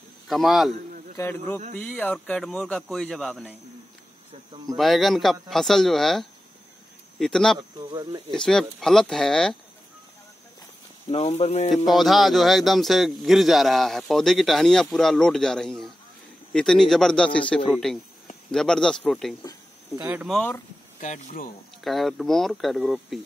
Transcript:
कमाल। कैडग्रो पी और कैडमोर का कोई जवाब नहीं। बैगन का फसल जो है इतना इसमें फलत है नवंबर में कि पौधा जो है एकदम से गिर जा रहा है, पौधे की टहनियां पूरा लौट जा रही हैं। इतनी जबरदस्त इससे फ्रूटिंग, जबरदस्त फ्रूटिंग। Cadmore, कैडग्रो, Cadmore, कैडग्रो P.